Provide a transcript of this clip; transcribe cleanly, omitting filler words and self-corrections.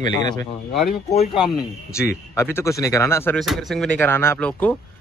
मिलेगी ना इसमें? हाँ, गाड़ी में कोई काम नहीं। जी, अभी तो कुछ नहीं कराना, सर्विसिंग वर्विसिंग भी नहीं कराना आप लोग को।